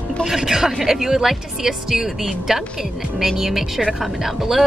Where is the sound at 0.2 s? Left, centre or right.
Centre.